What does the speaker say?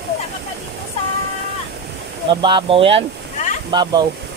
Mababaw yan. Ha? Babaw.